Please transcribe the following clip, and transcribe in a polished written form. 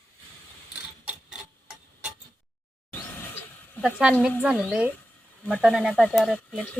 आता छान मिक्स झालेलं आहे मटण आणि आता त्यावर एक प्लेट.